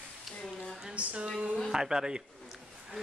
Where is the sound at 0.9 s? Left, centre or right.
Right.